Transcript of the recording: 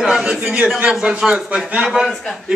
Семье всем большое спасибо.